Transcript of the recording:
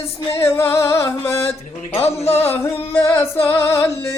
İsmi Ahmet. Allahümme salli.